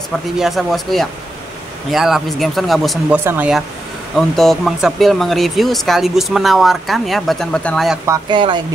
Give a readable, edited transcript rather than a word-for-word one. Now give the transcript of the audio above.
Seperti biasa bosku ya. Ya, Lavis Gemstone nggak bosan-bosan lah ya untuk mengsepil, mengreview sekaligus menawarkan ya bacaan-bacaan layak pakai, layak.